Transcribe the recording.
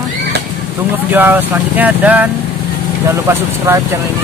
Tunggu video selanjutnya dan jangan lupa subscribe channel ini.